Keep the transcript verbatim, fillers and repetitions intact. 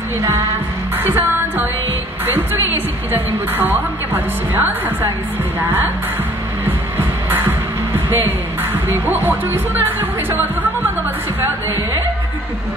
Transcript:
시선 저희 왼쪽에 계신 기자님부터 함께 봐주시면 감사하겠습니다. 네, 그리고 어 저기 손을 흔들고 계셔가지고 한 번만 더 봐주실까요? 네.